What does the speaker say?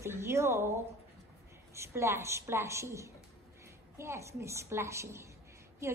For you, Splash, Splashy. Yes, Miss Splashy. You're